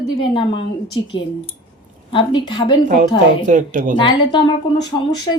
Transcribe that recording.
দিবে না চিকেন, আপনি খাবেন কোথায়? তাও তো একটা কথা। নাহলে তো আমার কোনো সমস্যাই।